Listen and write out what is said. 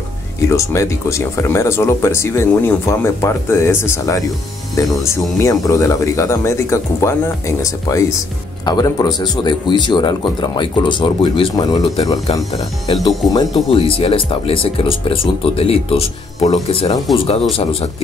Y los médicos y enfermeras solo perciben una infame parte de ese salario, denunció un miembro de la Brigada Médica Cubana en ese país. Abren proceso de juicio oral contra Maykel Osorbo y Luis Manuel Otero Alcántara. El documento judicial establece que los presuntos delitos por los que serán juzgados a los activistas